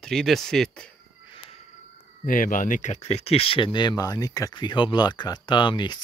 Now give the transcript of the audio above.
30. Nema nikakve kiše, nema nikakvih oblaka tamnih.